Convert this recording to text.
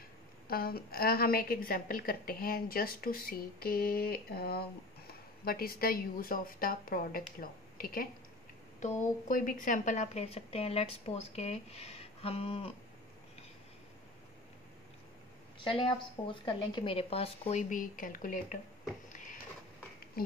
हम एक एग्जांपल करते हैं जस्ट टू सी के what is the use of the product law. ठीक है, तो कोई भी एग्जांपल आप ले सकते हैं। Let's suppose के हम चलें, आप सपोज कर लें कि मेरे पास कोई भी कैलकुलेटर।